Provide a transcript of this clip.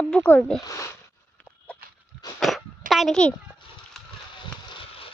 আব্বু করবে, তাই নাকি?